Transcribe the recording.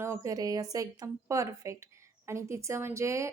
वगैरे असं एकदम परफेक्ट. आणि तिचं म्हणजे.